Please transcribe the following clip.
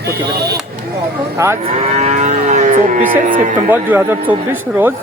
প্রতিবেদন। আজ 24শে সেপ্টেম্বর 2024 রোজ।